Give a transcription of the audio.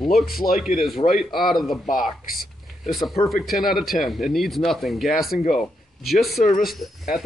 Looks like it is right out of the box. It's a perfect 10 out of 10. It needs nothing. Gas and go. Just serviced at the